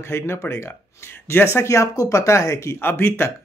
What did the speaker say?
खरीदना पड़ेगा। जैसा कि आपको पता है कि अभी तक